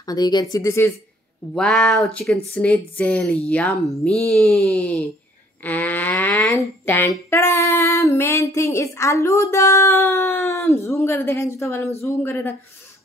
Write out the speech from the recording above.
अन्त you can see this is wow, chicken schnitzel, yummy. And main thing is aloo dum. Zoom गरेर देखाइदिन्छु तपाईँलाई म, zoom गरेर।